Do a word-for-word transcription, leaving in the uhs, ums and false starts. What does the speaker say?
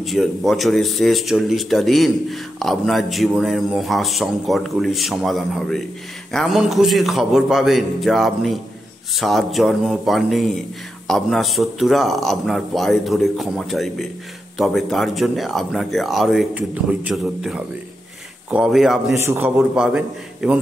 বছরের শেষ চল্লিশটা দিন আপনার জীবনের মহা সংকটগুলির সমাধান হবে। এমন খুশির খবর পাবেন যা আপনি সাত জন্ম পাননি। আপনার শত্রুরা আপনার পায়ে ধরে ক্ষমা চাইবে, তবে তার জন্যে আপনাকে আরও একটু ধৈর্য ধরতে হবে। কবে আপনি সুখবর পাবেন এবং